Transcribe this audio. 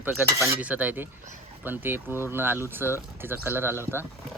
प्रकारचं पाणी दिसत आहे ते, पण ते पूर्ण आलूचं त्याचा कलर आला होता.